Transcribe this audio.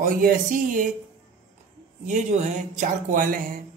और ये ऐसी ये जो है चार कोआले हैं।